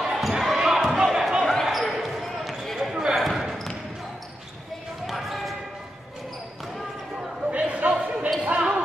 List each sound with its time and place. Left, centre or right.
0.0 s basketball bounce: centre
1.4 s basketball bounce: centre
2.9 s basketball bounce: centre
5.0 s basketball bounce: centre
7.5 s a sound: right
8.4 s basketball bounce: right